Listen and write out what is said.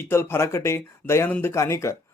Sheetal Farakate, Dayanand Kanekar.